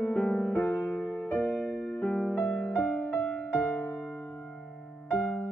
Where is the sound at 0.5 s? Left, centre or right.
Left.